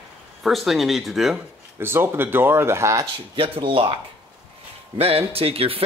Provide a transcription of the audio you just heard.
First thing you need to do is open the door or the hatch, get to the lock. And then take your